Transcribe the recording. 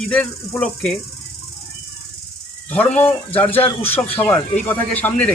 ঈদের উপলক্ষে ধর্ম যার যার উৎসব সবার, এই কথাকে সামনে রেখে।